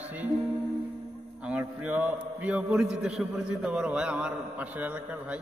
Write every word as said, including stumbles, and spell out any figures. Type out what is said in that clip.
আমার প্রিয় প্রিয় পরিচিত সুপরিচিত বড় ভাই, আমার পাশের এলাকার ভাই।